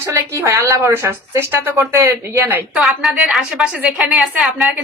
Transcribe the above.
আসলে কি হয়, আল্লাহ ভরসা, চেষ্টা তো করতে ইয়ে নাই। তো আপনাদের আশেপাশে যেখানে আছে আপনারা।